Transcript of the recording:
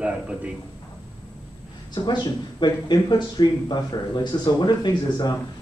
That, but they. So question, like input stream buffer, like so one of the things is.